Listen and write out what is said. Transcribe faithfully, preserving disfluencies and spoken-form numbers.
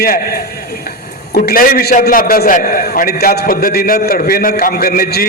आहे, कुठल्याही विषयातला अभ्यास आहे आणि त्याच पद्धतीनं तडफेनं काम करण्याची.